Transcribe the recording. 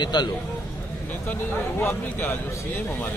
नेता लोग। नेता नहीं, वो आदमी क्या है जो सीएम हमारे।